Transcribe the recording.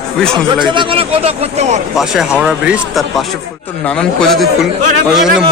খুবই সুন্দর লাগে দেখতে। পাশে হাওড়া ব্রিজ, তার পাশে ফুল, তো নানান প্রজাতির ফুল। কিন্তু।